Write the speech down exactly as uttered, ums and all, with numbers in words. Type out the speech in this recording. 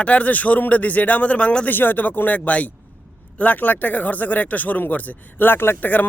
টাটার যে শোরুমটা দিছে, এটা আমাদের বাংলাদেশে হয়তো বা কোনো এক ভাই লাখ লাখ টাকা খরচা করে একটা শোরুম করছে, লাখ লাখ টাকার।